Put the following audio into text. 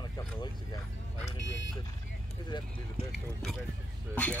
A couple of weeks ago, I interviewed him and said, is it have to be the best horse you've had since?